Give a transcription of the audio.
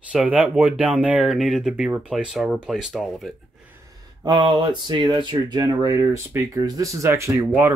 So that wood down there needed to be replaced, so I replaced all of it. Let's see, that's your generator, speakers. This is actually your water